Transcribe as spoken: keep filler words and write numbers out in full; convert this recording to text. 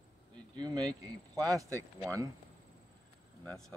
They do make a plastic one, and that's how.